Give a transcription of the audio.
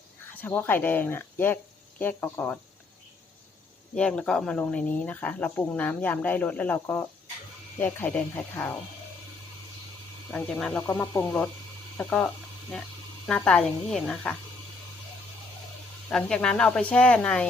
เฉพาะไข่แดงเนี่ยแยกออกก่อน แยกแล้วก็เอามาลงในนี้นะคะ เราปรุงน้ำยำได้รสแล้วเราก็ แยกไข่แดงไข่ขาว หลังจากนั้นเราก็มาปรุงรสแล้วก็เนี่ยหน้าตาอย่างที่เห็นนะคะ หลังจากนั้นเอาไปแช่ใน